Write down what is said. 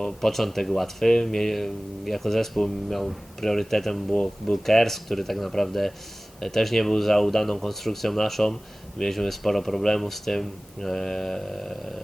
Początek łatwy. Jako zespół miał priorytetem był KERS, który tak naprawdę też nie był za udaną konstrukcją naszą. Mieliśmy sporo problemów z tym.